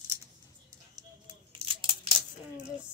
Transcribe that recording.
And this.